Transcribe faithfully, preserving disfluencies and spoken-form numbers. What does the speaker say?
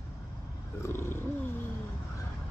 Ooh.